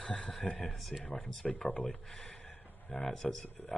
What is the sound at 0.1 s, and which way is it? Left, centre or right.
Speech, left.